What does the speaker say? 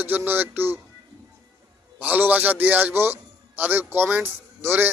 জন্য একটু ভালোবাসা দিয়ে আসবো, তাদের কমেন্টস ধরে।